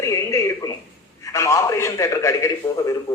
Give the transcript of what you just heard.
எங்க இருக்கணும்? நம்ம ஆபரேஷன் தியேட்டருக்கு அடிக்கடி போக விரும்புவோம்.